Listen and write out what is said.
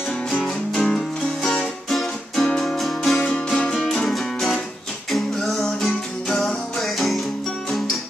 You can run away.